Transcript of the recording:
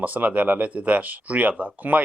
Olmasına delalet eder. Rüyada kuma.